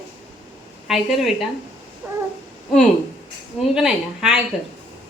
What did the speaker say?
हाय कर बेटा. ऊंग नाही, हाय कर.